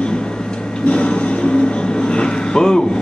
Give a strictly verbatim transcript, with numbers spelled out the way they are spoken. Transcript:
Boom.